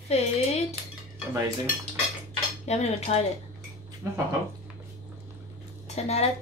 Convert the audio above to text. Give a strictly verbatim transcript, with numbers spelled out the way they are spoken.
Food. Amazing. You haven't even tried it. No. ten out of